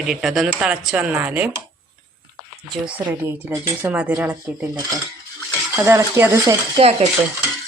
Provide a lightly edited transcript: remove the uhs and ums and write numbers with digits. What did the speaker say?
കേട്ടോ. അതൊന്ന് തിളച്ച് വന്നാൽ ജ്യൂസ് റെഡി ആയിട്ടില്ല. ജ്യൂസ് മധുരം ഇളക്കിയിട്ടില്ല കേട്ടോ. അത് ഇളക്കി അത് സെറ്റാക്കട്ടെ.